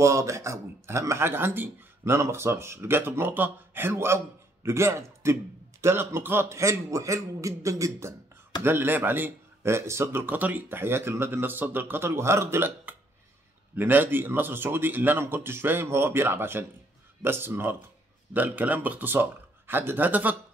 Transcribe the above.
واضح قوي. اهم حاجة عندي ان أنا ما اخسرش. رجعت بنقطة حلو قوي، رجعت بثلاث نقاط حلو حلو جدا جدا. ده اللي لعب عليه السد القطري. تحياتي لنادي النصر السد القطري، و hard luck لنادي النصر السعودي اللي أنا ما كنتش فاهم هو بيلعب عشان إيه. بس النهارده ده الكلام باختصار، حدد هدفك.